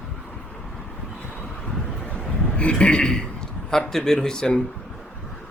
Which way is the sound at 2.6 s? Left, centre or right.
Left.